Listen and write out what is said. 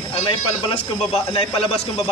Ang naipalabas kong babae.